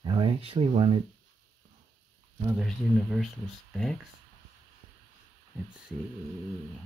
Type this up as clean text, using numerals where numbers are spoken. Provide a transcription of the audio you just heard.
Now I actually wanted, oh, there's universal specs. Let's see.